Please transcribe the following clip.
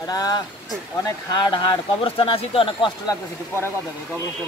এটা অনেক hard hard কবরস্থান আছি তো, অনেক কষ্ট লাগতেছে, একটু পরে কথা বলি কবরস্থান।